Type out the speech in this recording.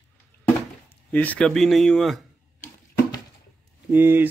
इसका भी नहीं हुआ। ये।